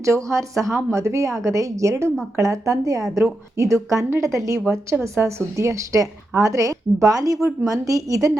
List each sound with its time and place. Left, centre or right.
0.0 s a woman's voice: right